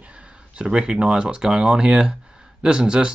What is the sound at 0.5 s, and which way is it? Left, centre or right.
Speech, centre.